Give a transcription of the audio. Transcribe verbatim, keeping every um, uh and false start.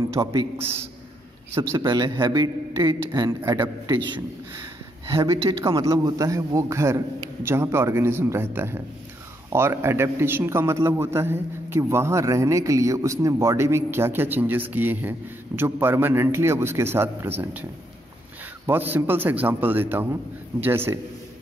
Topics. सबसे पहले habitat and adaptation. Habitat का मतलब होता है वो घर जहाँ पे ऑर्गेनिज्म रहता है, और एडेप्टेशन का मतलब होता है कि वहाँ रहने के लिए उसने बॉडी में क्या क्या चेंजेस किए हैं जो परमानेंटली अब उसके साथ प्रेजेंट हैं। बहुत सिंपल सा एग्जांपल देता हूँ, जैसे।